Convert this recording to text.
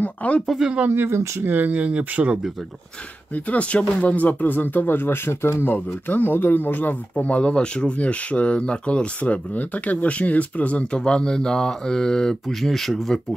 Ale powiem Wam, nie wiem, czy nie przerobię tego. No i teraz chciałbym Wam zaprezentować właśnie ten model. Ten model można pomalować również na kolor srebrny, tak jak właśnie jest prezentowany na późniejszych wypustach.